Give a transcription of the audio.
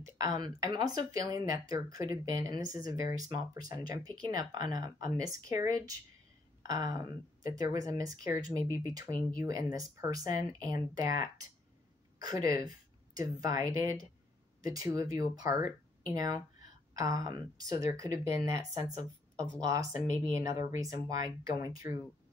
I'm also feeling that there could have been, and this is a very small percentage, I'm picking up on a miscarriage, that there was a miscarriage maybe between you and this person, and that could have divided the two of you apart, you know? So there could have been that sense of loss, and maybe another reason why going through